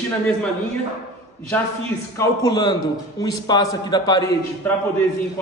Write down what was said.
Na mesma linha, já fiz calculando um espaço aqui da parede para poder vir com